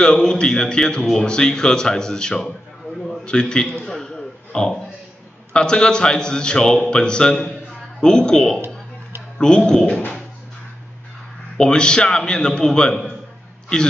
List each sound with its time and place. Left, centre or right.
0.0 s a man's voice: centre
3.9 s a sound: centre
4.5 s a man's voice: centre
8.5 s a sound: right
9.4 s a man's voice: centre
9.8 s speech: left
11.5 s a man's voice: centre